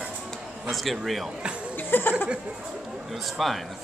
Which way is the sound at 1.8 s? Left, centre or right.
Left.